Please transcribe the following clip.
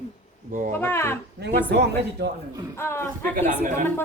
บ่ เพราะว่า แมงวันทองได้สิเจาะนั่น ถ้ากินสุกมันบ่